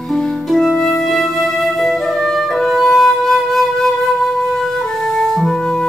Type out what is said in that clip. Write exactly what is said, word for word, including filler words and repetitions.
(no speech)